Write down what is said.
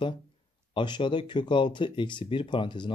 Aşağıda kök 6 eksi 1 parantezin.